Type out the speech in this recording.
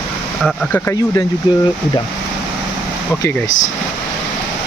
Akar kayu dan juga udang. Okay guys.